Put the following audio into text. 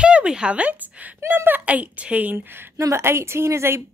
Here we have it, number 18. Number 18 is a